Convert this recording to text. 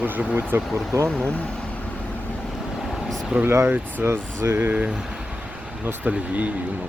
Живуть за кордоном, справляються з ностальгією, мабуть.